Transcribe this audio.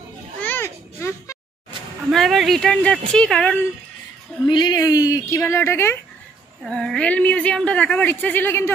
আমরা এবার রিটার্ন যাচ্ছি, কারণ এই কী বলে ওটাকে, রেল মিউজিয়ামটা দেখাবার ইচ্ছা ছিল, কিন্তু।